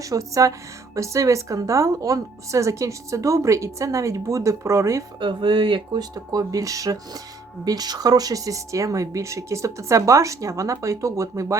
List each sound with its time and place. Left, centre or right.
0.0 s a woman's voice: right
5.2 s speech: right
6.1 s a woman's voice: right